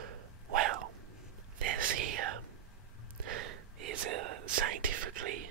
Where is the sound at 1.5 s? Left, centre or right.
Right.